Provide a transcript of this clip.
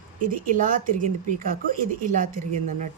ఇది ఇలా తిరిగింది పీకాకు, ఇది ఇలా తిరిగింది అన్నట్టు.